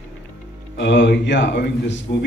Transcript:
Yeah, I mean, this movie.